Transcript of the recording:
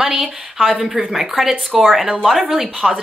Money, how I've improved my credit score, and a lot of really positive